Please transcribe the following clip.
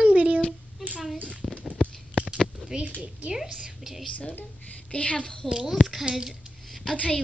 Video, I promise. Three figures, which I showed them. They have holes because I'll tell you.